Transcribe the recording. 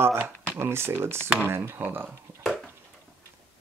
Let me see, let's zoom in. Hold on.